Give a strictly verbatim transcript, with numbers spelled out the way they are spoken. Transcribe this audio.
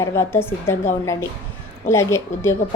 తర్వాత సిద్ధంగా ఉండండి. అలాగే ఉద్యోగ.